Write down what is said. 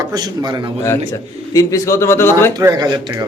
আকর্ষণ বাড়ে না, বুঝেন? আচ্ছা, 3 পিস কত মাত্র কত ভাই? মাত্র 1000 টাকা।